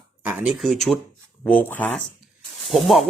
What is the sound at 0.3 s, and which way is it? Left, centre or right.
Speech, centre.